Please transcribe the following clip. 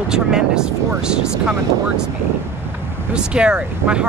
Tremendous force just coming towards me. It was scary. My heart.